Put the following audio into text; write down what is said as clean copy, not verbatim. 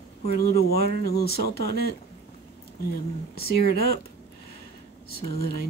Pour a little water and a little salt on it and sear it up so that I